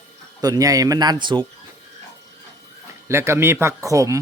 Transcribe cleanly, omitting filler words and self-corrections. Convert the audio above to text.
ต้นใหญ่มันนานสุก แล้วก็มีผักขม